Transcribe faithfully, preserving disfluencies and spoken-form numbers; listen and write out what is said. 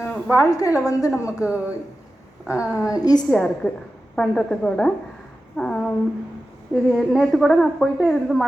வாழ்க்கையில் வந்து நமக்கு ஈஸியாக இருக்குது பண்ணுறதுக்கூட. இது நேற்று கூட நான் போயிட்டே இருந்து.